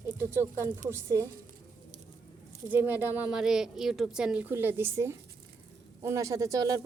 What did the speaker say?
একটু চোখ কান ফুটছে। যে ম্যাডাম আমারে ইউটিউব চ্যানেল খুলে দিছে, ওনার সাথে চলার।